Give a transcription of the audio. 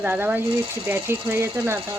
দাদাভাই যদি ব্যাঠিক হয়ে যেত না, তাহলে।